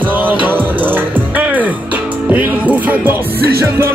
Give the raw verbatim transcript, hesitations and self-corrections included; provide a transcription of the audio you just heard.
Hey, il pouvait si je.